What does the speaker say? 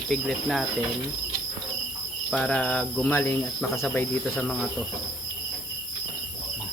Piglet natin para gumaling at makasabay dito sa mga to.